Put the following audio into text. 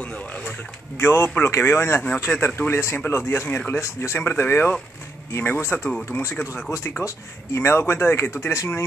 Nuevo, algo rico. Yo, por lo que veo en las noches de tertulia, siempre los días miércoles, yo siempre te veo y me gusta tu música, tus acústicos, y me he dado cuenta de que tú tienes una